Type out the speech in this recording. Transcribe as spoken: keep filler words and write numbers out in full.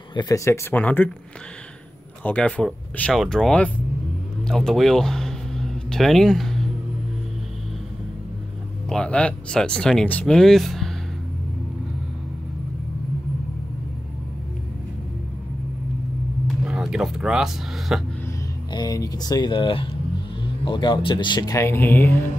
F S X one hundred. I'll go for show a drive of the wheel turning like that, so it's turning smooth. I'll get off the grass and you can see the, I'll go up to the chicane here.